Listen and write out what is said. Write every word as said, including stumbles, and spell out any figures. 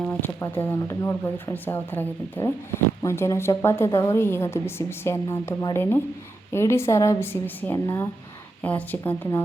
ಚಪಾತಿ ಅದ ನೋಡ್ರಿ. ನೋಡ್ಬೋದು ಫ್ರೆಂಡ್ಸ್ ಯಾವ ಥರ ಆಗೈತೆ ಅಂತೇಳಿ. ಮುಂಜಾನೆ ಚಪಾತಿ ಅದಾವ್ರಿ, ಈಗಂತೂ ಬಿಸಿ ಬಿಸಿ ಅನ್ನ ಅಂತೂ ಮಾಡೀನಿ. ಏಡಿ ಸಾರ ಬಿಸಿ ಬಿಸಿ ಅನ್ನ ಯಾರು ಚಿಕನ್ ತಿನ್ನೋ.